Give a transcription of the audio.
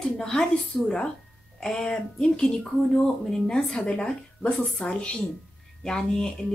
إنه هذه الصورة يمكن يكونوا من الناس هذولاك بس الصالحين، يعني اللي.